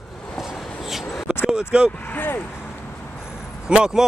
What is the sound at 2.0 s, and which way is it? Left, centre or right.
Speech, left.